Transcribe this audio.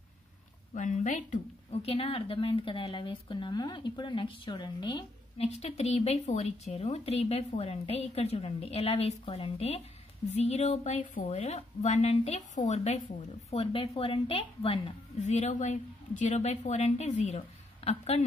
1/2. ఓకేనా, అర్థమైంది కదా ఎలా వేసుకున్నామో. ఇప్పుడు నెక్స్ట్ చూడండి, నెక్స్ట్ 3/4 ఇచ్చారు. 3/4 అంటే ఇక్కడ చూడండి ఎలా వేసుకోవాలంటే 0/4, 1 అంటే 4/4, 4/4 అంటే 1, 0/4 అంటే 0. అక్కడ.